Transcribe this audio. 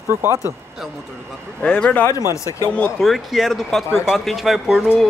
4x4. É o motor do 4x4. É verdade, mano. Isso aqui é o motor que era do 4x4 que a gente vai pôr no